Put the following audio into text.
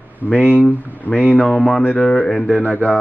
Main monitor, and then I got